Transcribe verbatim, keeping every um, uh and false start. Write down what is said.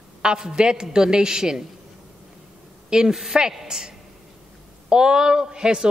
Of that donation. In fact, all has.